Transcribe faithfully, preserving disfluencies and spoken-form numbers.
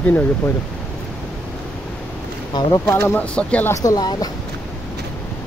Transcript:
किन हो यो पहिरो? हाम्रो पालामा सकिया जस्तो लागेन।